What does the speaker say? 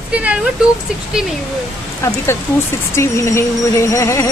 260 नहीं हुए अभी तक, 260 भी नहीं हुए हैं।